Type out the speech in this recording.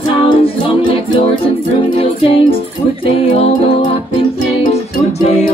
Hounds, long-legged lords and Brunhild Danes, would they all go up in flames? Would they